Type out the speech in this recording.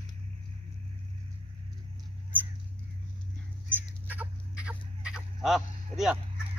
হ্যাঁ, এদিকে।